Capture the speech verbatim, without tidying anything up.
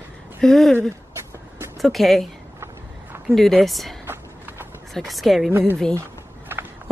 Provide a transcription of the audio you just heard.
It's okay. I can do this. It's like a scary movie.